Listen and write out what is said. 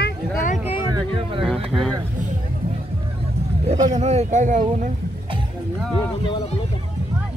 Ajá. Es para que no le caiga uno. ¿Dónde va la pelota?